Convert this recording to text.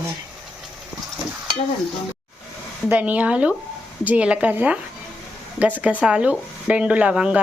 ధనియాలు, జీలకర్ర, గసగసాలు, 2 లవంగాలు.